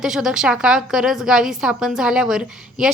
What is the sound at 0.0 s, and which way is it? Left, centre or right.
A woman's voice, centre.